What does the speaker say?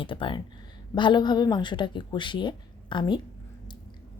নিতে পারেন। ভালোভাবে মাংসটাকে কষিয়ে আমি